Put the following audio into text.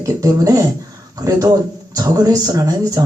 때문에 그래도 적은 횟수는 아니죠.